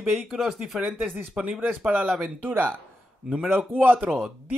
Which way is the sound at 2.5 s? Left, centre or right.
Right.